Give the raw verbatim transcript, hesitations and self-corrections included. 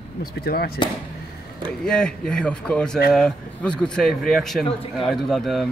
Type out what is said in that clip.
Must be delighted. Yeah, yeah, of course. Uh, it was good save reaction. Uh, I do that. Um,